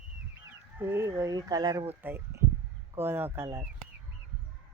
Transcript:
ఇగో ఈ కలర్ పూస్తాయి, గోధుమ కలర్.